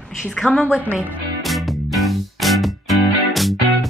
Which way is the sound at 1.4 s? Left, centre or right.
Centre.